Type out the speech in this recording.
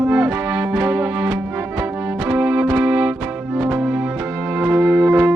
(no speech)